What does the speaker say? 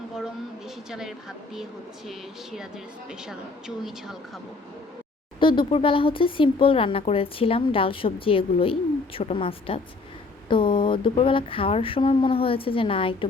গরম দেশি চালের ভাত দিয়ে হচ্ছে সিরাজের স্পেশাল চুই ঝাল খাবো। তো দুপুরবেলা হচ্ছে সিম্পল রান্না করেছিলাম, ডাল সবজি এগুলোই, ছোটো মাছ টাছ। তো দুপুরবেলা খাওয়ার সময় মনে হয়েছে যে না, একটু।